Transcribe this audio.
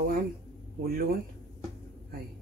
القوام واللون هاي.